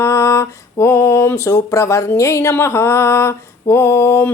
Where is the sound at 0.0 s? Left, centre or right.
Left.